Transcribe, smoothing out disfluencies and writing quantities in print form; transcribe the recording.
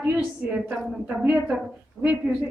Нап'юсь там таблеток, вип'ю.